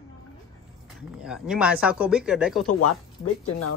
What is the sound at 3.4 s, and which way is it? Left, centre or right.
Speech, left.